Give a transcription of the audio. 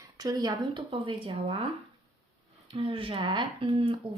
Czyli ja bym tu powiedziała, że